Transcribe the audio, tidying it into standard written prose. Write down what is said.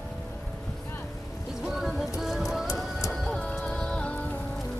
He's one of the good ones.